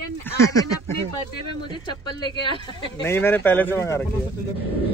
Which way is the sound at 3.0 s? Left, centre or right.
Centre.